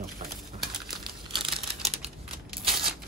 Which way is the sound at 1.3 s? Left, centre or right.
Centre.